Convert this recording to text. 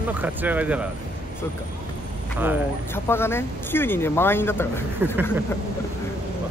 の勝ち上がりだからね。そっか、もうキャパがね、9人で満員だったから。